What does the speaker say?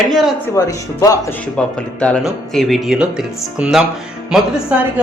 కన్యారాశి వారి శుభ అశుభ ఫలితాలను ఈ వీడియోలో తెలుసుకుందాం. మొదటిసారిగా